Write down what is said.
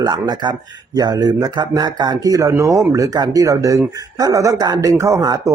หลังนะครับ อย่าลืมนะครับนะการที่เราโน้มหรือการที่เราดึง ถ้าเราต้องการดึงเข้าหาตัว